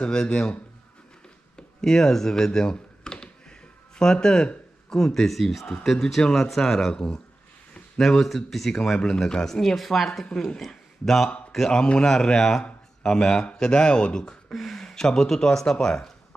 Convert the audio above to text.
Să vedem. Ia să vedem. Fată, cum te simți tu? Te ducem la țară acum. N-ai văzut pisică mai blândă ca asta? E foarte cu minte. Da, că am una rea a mea, că de-aia o duc. Și a bătut-o asta pe aia.